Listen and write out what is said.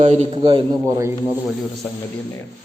ആയിരിക്കുക എന്ന് പറയുന്നത് വലിയൊരു സംഗതി തന്നെയാണ്.